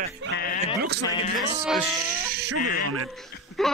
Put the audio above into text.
It looks like it has sugar on it.